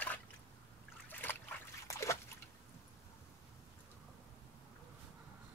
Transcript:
(no speech)